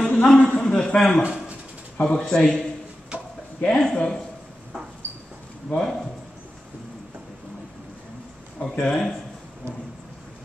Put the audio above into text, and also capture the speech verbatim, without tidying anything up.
נאמען פון דער פירמע האב איך זיי געענטפערט, וואס? Okay.